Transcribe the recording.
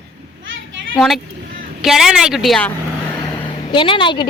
உனக்கு கெடா நாய்க்குட்டியா? என்ன நாய்க்குட்டி?